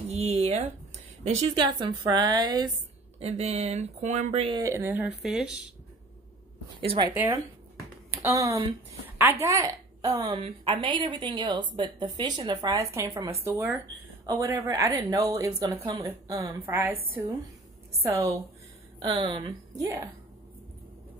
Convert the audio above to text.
Yeah. Then she's got some fries and then cornbread, and then her fish is right there. I made everything else, but the fish and the fries came from a store or whatever. I didn't know it was gonna come with fries too. So, yeah.